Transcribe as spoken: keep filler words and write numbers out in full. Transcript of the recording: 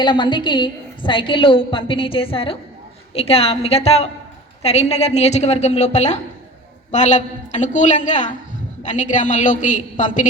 వేల మందికి సైకిళ్ళు పంపిణీ చేశారు. ఇక మిగతా కరీంనగర్ నియోజకవర్గం లోపల వాళ్ళ అనుకూలంగా అన్ని గ్రామాల్లోకి పంపిణీ.